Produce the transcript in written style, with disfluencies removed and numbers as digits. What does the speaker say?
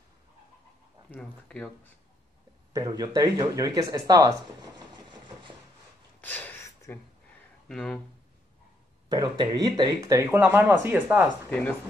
No, te equivocas. Pero yo te vi, yo vi que estabas. Sí. No. Pero te vi con la mano así, estabas. Tienes.